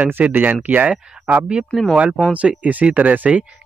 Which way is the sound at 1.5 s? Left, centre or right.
Right.